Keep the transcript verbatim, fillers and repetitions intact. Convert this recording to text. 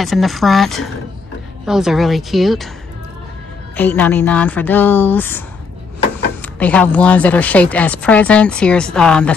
It's in the front. Those are really cute. eight ninety-nine for those. They have ones that are shaped as presents. Here's um, the